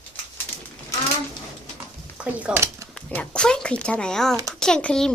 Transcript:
아, 이거 그냥 쿠앤크 있잖아요. 쿠키앤크림.